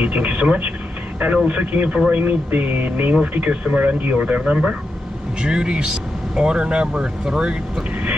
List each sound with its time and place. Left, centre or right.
0.0 s speech: right
5.4 s speech: right